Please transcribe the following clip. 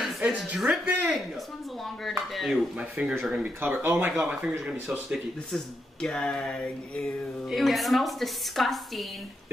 It's dripping! This one's longer to dip. Ew, my fingers are going to be covered. Oh my god, my fingers are going to be so sticky. This is gag, ew. Ew, it smells disgusting.